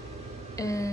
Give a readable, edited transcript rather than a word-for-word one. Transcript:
And